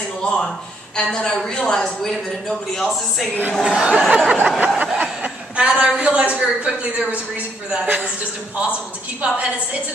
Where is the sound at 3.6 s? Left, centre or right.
Right.